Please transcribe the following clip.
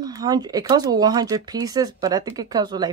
It comes with 100 pieces, but I think it comes with like